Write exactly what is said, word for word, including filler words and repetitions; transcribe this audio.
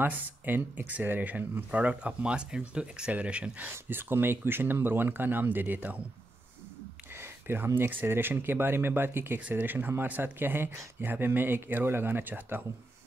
Mass and acceleration, product of mass into acceleration, जिसको मैं equation number one का नाम दे देता हूँ। फिर हमने एक्सेलरेशन के बारे में बात की कि एक्सेलरेशन हमारे साथ क्या है। यहाँ पे मैं एक एरो लगाना चाहता हूँ।